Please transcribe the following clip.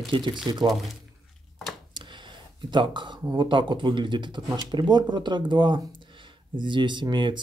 Пакетик с рекламой. Итак, вот так вот выглядит этот наш прибор ProTrack 2. Здесь имеется